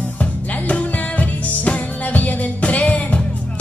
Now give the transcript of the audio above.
La luna brilla en la vía del tren.